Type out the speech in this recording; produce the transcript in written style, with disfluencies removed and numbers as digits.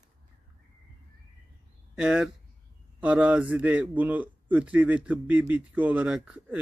Eğer arazide bunu ıtri ve tıbbi bitki olarak